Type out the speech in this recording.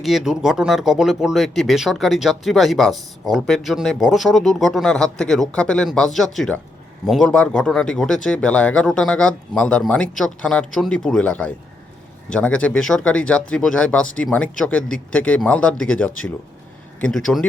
গিয়ে দুর্ঘটনার কবলে পড়ল একটি বেসরকারি যাত্রীবাহী বাস। অল্পের জন্য বড়সড় দুর্ঘটনার হাত থেকে রক্ষা পেলেন বাসযাত্রীরা। মঙ্গলবার ঘটনাটি ঘটেছে বেলা 11টা নাগাদ মালদার মানিকচক থানার চণ্ডীপুর এলাকায়। জানা গেছে, বেসরকারি যাত্রী বোঝাই বাসটি মানিকচকের দিক থেকে মালদার দিকে যাচ্ছিল, কিন্তু চণ্ডী।